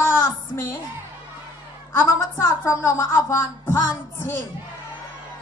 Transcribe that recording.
Ask me. I'm gonna talk from now, I have on panty.